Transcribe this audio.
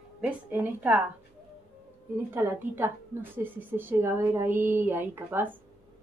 ¿Ves? En esta latita, no sé si se llega a ver ahí, ahí capaz.